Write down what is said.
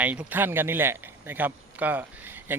ทุกท่านกันนี่แหละนะครับ ก็อย่าง